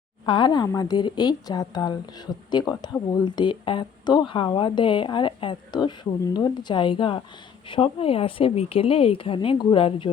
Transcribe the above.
আর আমাদের এই চাতাল, সত্যি কথা বলতে এত হাওয়া দেয় আর এত সুন্দর জায়গা, সবাই আসে বিকেলে এখানে ঘোরার জন্য।